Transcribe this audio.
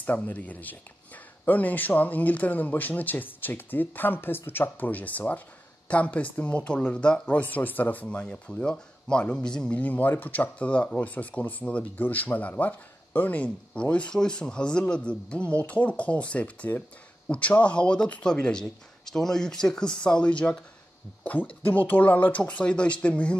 Sistemleri gelecek. Örneğin şu an İngiltere'nin başını çektiği Tempest uçak projesi var. Tempest'in motorları da Rolls-Royce tarafından yapılıyor. Malum bizim Milli Muharip Uçak'ta da Rolls-Royce konusunda da bir görüşmeler var. Örneğin Rolls-Royce'un hazırladığı bu motor konsepti uçağı havada tutabilecek, işte ona yüksek hız sağlayacak, kuvvetli motorlarla çok sayıda işte mühim